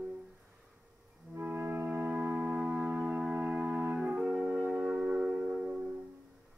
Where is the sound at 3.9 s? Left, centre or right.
Centre.